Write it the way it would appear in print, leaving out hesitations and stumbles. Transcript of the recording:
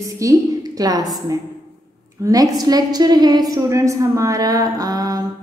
की क्लास में। Next lecture है स्टूडेंट्स हमारा।